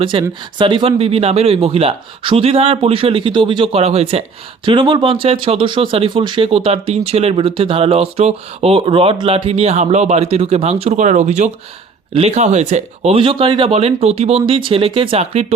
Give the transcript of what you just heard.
করেছেন সারিফান বিবি নামের ওই মহিলা। সুতি থানার পুলিশের লিখিত অভিযোগ করা হয়েছে। তৃণমূল পঞ্চায়েত সদস্য সারিফুল শেখ ও তার তিন ছেলের বিরুদ্ধে ধারালো অস্ত্র ও রড লাঠি নিয়ে হামলা ও বাড়িতে ঢুকে ভাঙচুর করার অভিযোগ লেখা হয়েছে। অভিযোগকারীরা বলেন, প্রতিবন্ধী ছেলেকে চাকরির